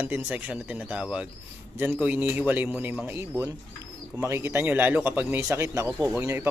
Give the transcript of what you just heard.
Quarantine section na tinatawag. Diyan ko inihiwalay muna yung mga ibon. Kung makikita nyo, lalo kapag may sakit, nako po, huwag nyo.